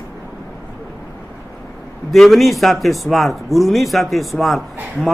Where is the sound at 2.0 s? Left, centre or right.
Centre.